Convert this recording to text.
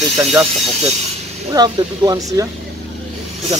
They can just suffocate. We have the big ones here. You can